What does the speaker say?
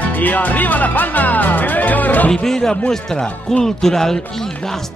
Y arriba la palma. Primera muestra cultural y gastronómica.